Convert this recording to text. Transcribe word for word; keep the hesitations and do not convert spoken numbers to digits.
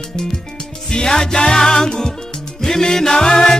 Si haja yangu mimi na wewe.